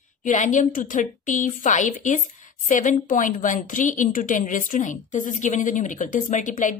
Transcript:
Uranium 235 is 7.13 into 10 raised to 9. This is given in the numerical. This multiplied